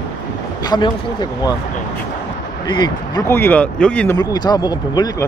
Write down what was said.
파명생태공원. 이게 물고기가 여기 있는 물고기 잡아먹으면 병 걸릴 것 같아.